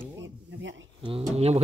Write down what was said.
ເຜັດນະພີ່ ຍັງບໍ່